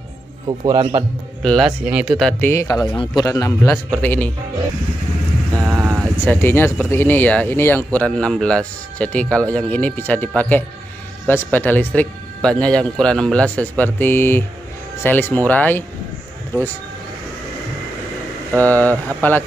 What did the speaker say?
Ukuran 14 yang itu tadi, kalau yang ukuran 16 seperti ini. Nah, jadinya seperti ini ya. Ini yang ukuran 16. Jadi kalau yang ini bisa dipakai buat sepeda listrik, banyak yang ukuran 16 seperti Selis Murai, terus apalagi.